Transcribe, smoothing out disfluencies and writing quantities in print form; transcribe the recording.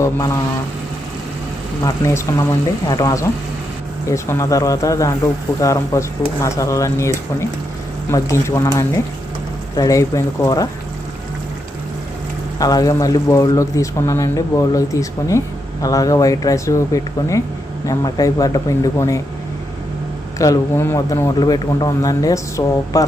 మన మటన్ వేసుకున్నామండి. ఏటమాసం వేసుకున్న తర్వాత దాంట్లో ఉప్పు, కారం, పసుపు, మసాలాలు అన్నీ వేసుకొని మగ్గించుకున్నానండి. రెడీ అయిపోయింది కూర. అలాగే మళ్ళీ బౌల్లోకి తీసుకున్నానండి. బౌల్లోకి తీసుకొని అలాగే వైట్ రైస్ పెట్టుకొని నిమ్మకాయ బడ్డ పిండుకొని కలుపుకొని ముద్ద నోట్లో పెట్టుకుంటూ ఉందండి. సూపర్.